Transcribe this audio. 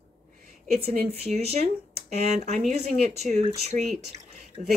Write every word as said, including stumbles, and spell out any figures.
It's an infusion, and I'm using it to treat the